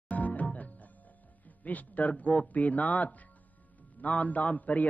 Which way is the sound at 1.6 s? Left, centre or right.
Left.